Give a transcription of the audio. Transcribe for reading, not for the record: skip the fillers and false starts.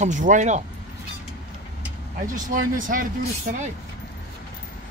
Comes right up. I just learned this, how to do this tonight.